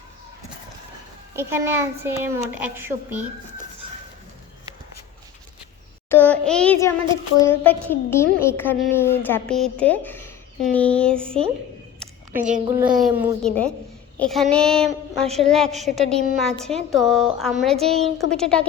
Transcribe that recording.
এখানে আছে মোট 100 পিস। তো এই যে আমাদের কোয়েল পাখির ডিম এখানে ঝাঁপিতে নিয়েছি, যেগুলো মুরগি দেয়। এখানে আসলে 100টা ডিম আছে। তো আমরা যে ইনকিউবেটরটা।